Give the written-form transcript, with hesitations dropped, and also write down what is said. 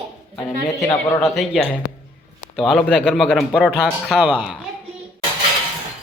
અને મેથીના પરોઠા થઈ ગયા છે. તો હાલો બધા ગરમા ગરમ પરોઠા ખાવા.